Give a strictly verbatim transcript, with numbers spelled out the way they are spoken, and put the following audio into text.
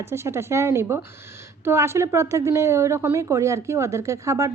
আছে সেটা সেরে নিব। তো আসলে প্রত্যেক দিনে ওই রকমই করি আর কি, ওদেরকে খাবার।